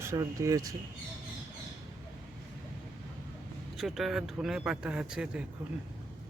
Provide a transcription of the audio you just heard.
শাক দিয়েছি। কিছুটা ধনে পাতা আছে দেখুন।